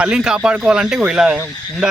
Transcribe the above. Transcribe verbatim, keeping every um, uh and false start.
పల్లిని కాపాడుకోవాలంటే ఇలా ఉండాలి.